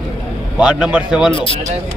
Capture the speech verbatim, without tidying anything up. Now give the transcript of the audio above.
Ward number సెవెన్లో.